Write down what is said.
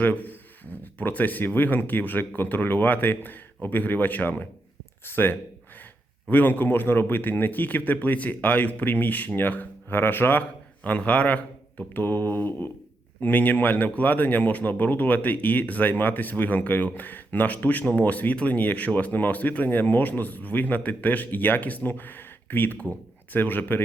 В процесі вигонки вже контролювати обігрівачами. Все. Вигонку можна робити не тільки в теплиці, а й в приміщеннях, гаражах, ангарах. Тобто мінімальне вкладення можна оборудувати і займатися вигонкою. На штучному освітленні, якщо у вас немає освітлення, можна вигнати теж якісну квітку. Це вже.